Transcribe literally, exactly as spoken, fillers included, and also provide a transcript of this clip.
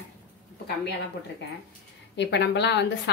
உப்பு கம்மியாக தான் போட்டிருக்கேன். இப்போ நம்மலாம் வந்து.